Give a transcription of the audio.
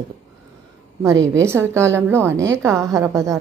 మరి వేసవి కాలంలో అనేక ఆహార పదార్థాలు.